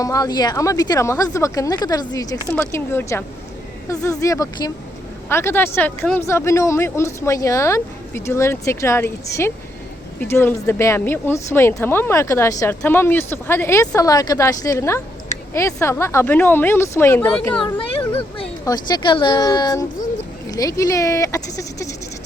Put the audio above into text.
Al ye ama bitir ama hızlı bakın, ne kadar hızlı yiyeceksin bakayım, göreceğim. Hızlı hızlı ye bakayım. Arkadaşlar, kanalımıza abone olmayı unutmayın. Videoların tekrarı için videolarımızı da beğenmeyi unutmayın, tamam mı arkadaşlar? Tamam Yusuf, hadi el salla arkadaşlarına. El salla, abone olmayı unutmayın da Abone bakın. olmayı unutmayın. Hoşçakalın. Güle güle. Aç aç aç aç aç aç.